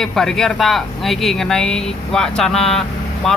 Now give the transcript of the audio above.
Bar iki arep tak iki ngenai wacana.